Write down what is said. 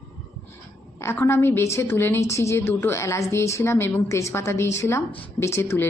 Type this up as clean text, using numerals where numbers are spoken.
এখন আমি বেছে তুলে নিচ্ছি যে দুটো এলাচ দিয়েছিলাম এবং তেজপাতা দিয়েছিলাম, বেছে তুলে।